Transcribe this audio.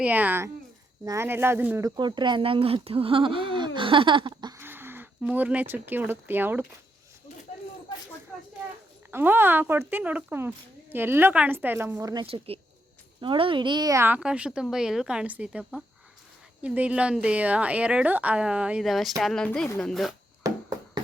ಯಾ, ನಾನೆಲ್ಲ ಅದನ್ನ ಹುಡ್ಕೊಟ್ರೆ ಅನ್ನಂಗಾತು. ಮೂರನೇ ಚುಕ್ಕಿ ಹುಡುಕ್ತೀಯ? ಹುಡುಕು. ಹ್ಞೂ, ಕೊಡ್ತೀನಿ, ಹುಡುಕು. ಎಲ್ಲೂ ಕಾಣಿಸ್ತಾ ಇಲ್ಲ ಮೂರನೇ ಚುಕ್ಕಿ. ನೋಡು, ಇಡೀ ಆಕಾಶ ತುಂಬ ಎಲ್ಲಿ ಕಾಣಿಸ್ತೈತಪ್ಪ ಇದು? ಇಲ್ಲೊಂದು ಎರಡು ಇದಾವಷ್ಟೇ, ಅಲ್ಲೊಂದು ಇಲ್ಲೊಂದು.